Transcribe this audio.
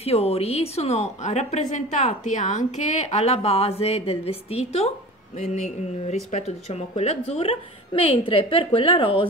Fiori sono rappresentati anche alla base del vestito rispetto, diciamo, a quella azzurra, mentre per quella rosa.